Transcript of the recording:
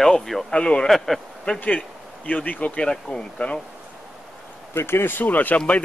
È ovvio. Allora, perché io dico che raccontano? Perché nessuno ci ha mai